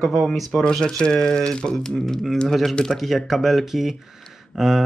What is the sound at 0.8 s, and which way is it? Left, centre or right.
Speech, centre.